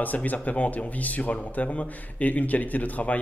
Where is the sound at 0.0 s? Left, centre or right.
Left.